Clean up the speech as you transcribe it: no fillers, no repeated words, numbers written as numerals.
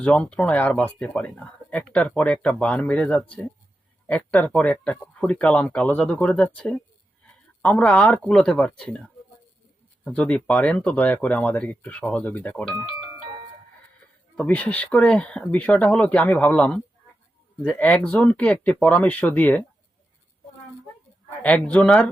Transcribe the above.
যন্ত্রণায় আর বাঁচতে পারি না। একটার পরে একটা বান মেরে যাচ্ছে, একটার পরে একটা কুফরি কালাম কালো জাদু করে যাচ্ছে, আমরা আর কুলাতে পারছি না। যদি পারেন তো দয়া করে আমাদেরকে একটু সহযোগিতা করেন। তো বিশেষ করে বিষয়টা হলো কি, আমি ভাবলাম যে একজনকে একটি পরামর্শ দিয়ে একজনার।